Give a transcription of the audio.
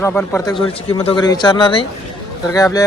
आपण प्रत्येक जोडीची किंमत वगैरे विचारणार नाही. तर काय आपल्या.